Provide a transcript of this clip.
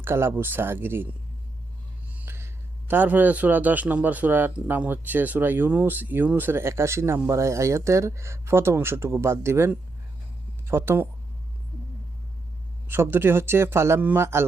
কালাবু সাগিরিন। তারপরে সূরা 10 নম্বর সূরার নাম হচ্ছে সূরা ইউনুস। ইউনুসের 81 নম্বর আয়াতের প্রথম অংশটুকু বাদ দিবেন। প্রথম শব্দটি হচ্ছে ফালাম্মা আল।